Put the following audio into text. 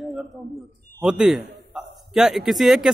होती है। क्या किसी एक के?